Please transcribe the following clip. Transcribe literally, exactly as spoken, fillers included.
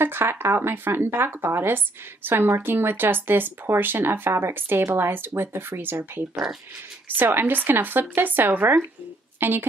To cut out my front and back bodice, so I'm working with just this portion of fabric stabilized with the freezer paper. So I'm just gonna flip this over, and you can